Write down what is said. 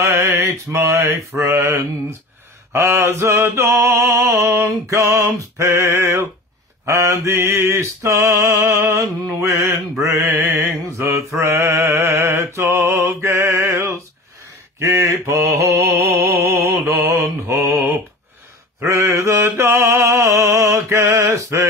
Night, my friends, as the dawn comes pale and the eastern wind brings the threat of gales, keep a hold on hope through the darkest.